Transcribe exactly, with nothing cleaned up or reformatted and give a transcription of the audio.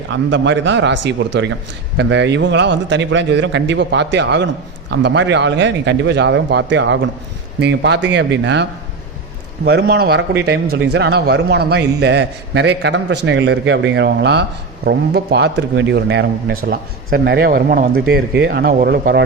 அந்த மாதிரி தான் ராசியை பொறுத்த வரைக்கும். இப்போ இந்த இவங்களாம் வந்து தனிப்படையான ஜோதிடம் கண்டிப்பாக பார்த்தே ஆகணும். அந்த மாதிரி ஆளுங்க நீங்கள் கண்டிப்பாக ஜாதகம் பார்த்தே ஆகணும். நீங்கள் பார்த்தீங்க அப்படின்னா வருமானம் வரக்கூடிய டைம்னு சொல்கிறீங்க சார், ஆனால் வருமானம் தான் இல்லை, நிறைய கடன் பிரச்சனைகள் இருக்குது அப்படிங்கிறவங்களாம் ரொம்ப பார்த்துருக்க வேண்டிய ஒரு நேரம் அப்படின்னு சொல்லலாம். சார் நிறையா வருமானம் வந்துகிட்டே இருக்குது, ஆனால் ஓரளவு பரவாயில்ல.